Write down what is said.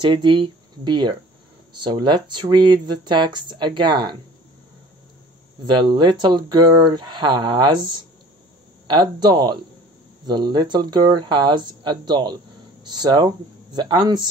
Teddy bear. So let's read the text again. The little girl has a doll. The little girl has a doll. So the answer.